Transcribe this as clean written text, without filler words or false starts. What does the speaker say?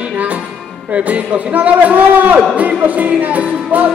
Mi cocina, mi bemol, mi cocina es un.